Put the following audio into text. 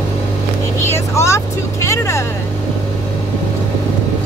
And he is off to Canada.